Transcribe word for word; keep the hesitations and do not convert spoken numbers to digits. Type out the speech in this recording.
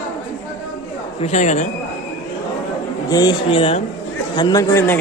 చూశారు కదా, జై శ్రీరామ్, హన్మకొండ.